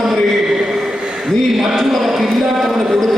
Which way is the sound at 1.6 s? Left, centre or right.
Centre.